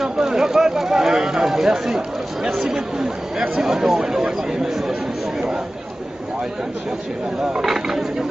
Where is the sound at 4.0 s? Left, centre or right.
Right.